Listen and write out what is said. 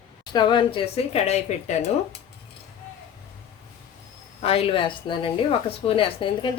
Stove on చేసి కడాయి పెట్టాను. Oil వేస్తున్నానండి. ఒక స్పూన్ వేస్తున్నాను, ఎందుకంటే